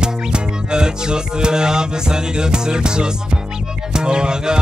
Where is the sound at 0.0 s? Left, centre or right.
Right.